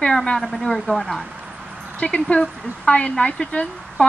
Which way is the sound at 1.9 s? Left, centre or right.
Left.